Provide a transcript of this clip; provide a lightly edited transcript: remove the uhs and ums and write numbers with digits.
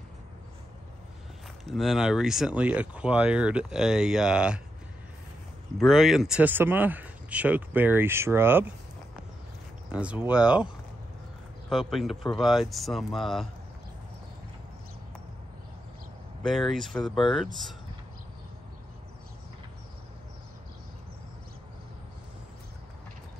And then I recently acquired a Brilliantissima chokeberry shrub as well, hoping to provide some berries for the birds.